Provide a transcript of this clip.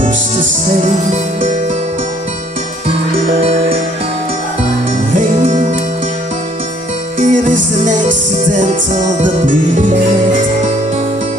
To say, hey, it isn't accidental that we met.